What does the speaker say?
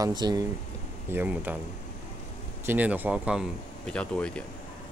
三金野牡丹，今天的花况比较多一点。